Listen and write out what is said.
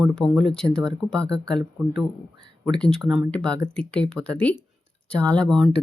3 పొంగులు వచ్చేంత వరకు బాగా కలుపుకుంటూ ఉడికించుకున్నామంటే బాగా థిక్ అయిపోతుంది. చాలా బాగుంటుంది.